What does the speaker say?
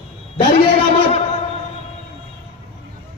डरिएगा मत।